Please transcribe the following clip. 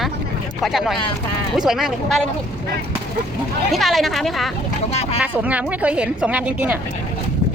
ขอจับหน่อยอุ้ยสวยมากเลยปลาอะไรนะพี่ นี่ปลาอะไรนะคะแม่ค้า ปลาสมงามไม่เคยเห็นสมงามจริงๆอ่ะ